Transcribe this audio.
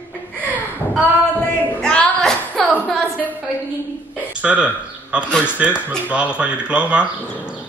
Oh, wat leuk. Oh, wat een paniek. Sterre, hartelijk gefeliciteerd met het behalen van je diploma.